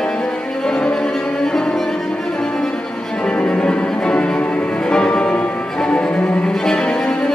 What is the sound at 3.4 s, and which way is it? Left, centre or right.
Music, left.